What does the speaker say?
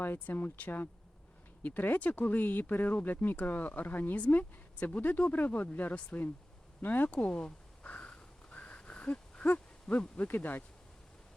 Мульча. І третє, коли її перероблять мікроорганізми, це буде добриво для рослин. Ну якого? Х, х, викидать.